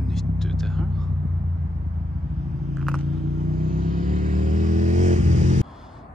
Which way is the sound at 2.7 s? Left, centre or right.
Centre.